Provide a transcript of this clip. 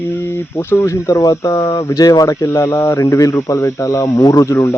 ఈ పోస్టర్ చూసిన తర్వాత విజయవాడకి వెళ్ళాలా, 2000 రూపాయలు పెట్టాలా, 3 రోజులు ఉండాలా.